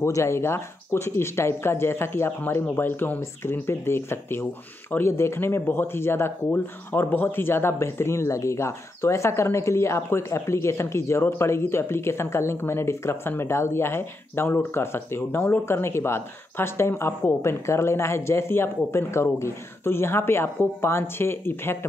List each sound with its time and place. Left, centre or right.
0.0 s speech: left